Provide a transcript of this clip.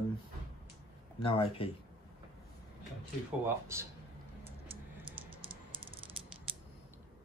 No AP. So 2 4 ups.